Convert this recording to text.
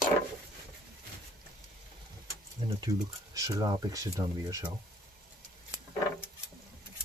En natuurlijk schraap ik ze dan weer zo.